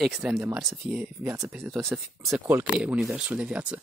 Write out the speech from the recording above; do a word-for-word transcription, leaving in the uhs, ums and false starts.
extrem de mari să fie viață peste tot, să, fi, să colcăie universul de viață.